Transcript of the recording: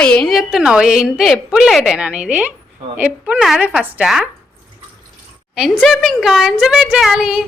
ఏం చెప్తున్నావు? ఇంత ఎప్పుడు లేట్ అయినా నీది? ఎప్పుడు నాదే ఫస్టా? ఎంతసేపు ఇంకా ఎంతసేపు వెయిట్ చేయాలి?